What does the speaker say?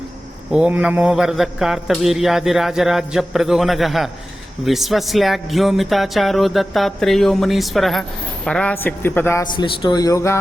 ఓం నమో వరద కార్తవీర్యాదిరాజరాజ్య ప్రదోనగః విశ్వశ్లాఘ్యో మితాచారో దత్తాత్రేయో మునీశ్వరః పరాశక్తిపదాశ్లిష్టో.